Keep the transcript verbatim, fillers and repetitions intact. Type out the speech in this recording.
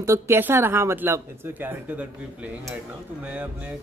तो कैसा रहा मतलब? It's a character that we playing right now. तो मैं अपने।